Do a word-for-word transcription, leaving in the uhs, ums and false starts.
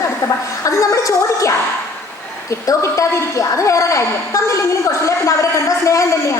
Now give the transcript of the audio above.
അടുത്ത പാ- അത് നമ്മൾ ചോദിക്കുക, കിട്ടോ കിട്ടാതിരിക്കുക അത് വേറെ കാര്യം. തന്നില്ലെങ്കിലും കുഴപ്പമില്ല, പിന്നെ അവരെ കണ്ട സ്നേഹം തന്നെയാണ്.